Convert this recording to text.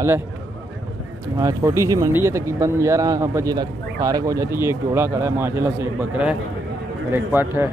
है। छोटी सी मंडी है, तकरीबन 11 बजे तक फारग हो जाती है। ये एक जोड़ा खड़ा है माशाल्लाह से, एक बकरा है और एक पट है।